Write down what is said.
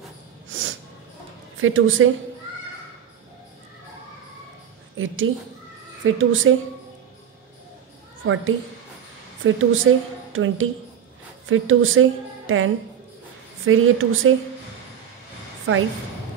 फिर 2 से 80, फिर 2 से 40, फिर 2 से 20, फिर 2 से 10, फिर ये 2 से 5।